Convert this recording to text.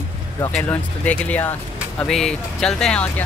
Rocket launch तो देख लिया, अभी चलते हैं और क्या।